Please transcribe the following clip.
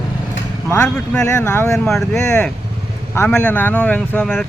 ಮಾರ್ಬಿಟ್ಟ ಮೇಲೆ ನಾವೇನು ಮಾಡಿದ್ವಿ, ಆಮೇಲೆ ನಾನು ವೆಂಕಟಸ್ವಾಮಿ.